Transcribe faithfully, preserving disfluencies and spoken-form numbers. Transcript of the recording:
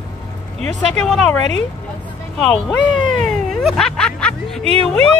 Your second one already? Oh, wait. Iwi.